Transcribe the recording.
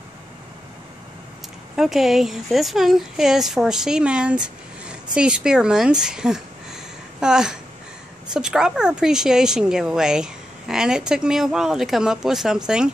Okay, this one is for C. Spearman's subscriber appreciation giveaway. And it took me a while to come up with something.